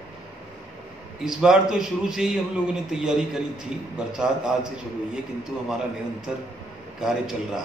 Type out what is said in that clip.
इस बार तो शुरू से ही हम लोगों ने तैयारी करी थी। बरसात आज से शुरू हुई है, किंतु हमारा निरंतर कार्य चल रहा।